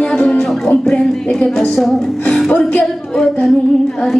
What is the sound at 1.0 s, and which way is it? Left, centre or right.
Female singing, centre.